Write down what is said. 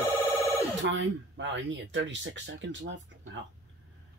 The time, wow, I needed 36 seconds left. Wow.